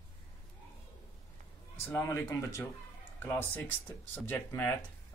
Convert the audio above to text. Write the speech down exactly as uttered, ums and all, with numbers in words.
अस्सलाम वालेकुम बच्चों, class six subject math.